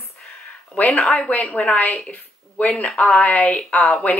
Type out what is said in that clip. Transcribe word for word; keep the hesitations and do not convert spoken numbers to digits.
When I went, when I, when I uh, went